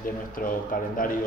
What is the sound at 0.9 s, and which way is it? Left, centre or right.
Speech, left.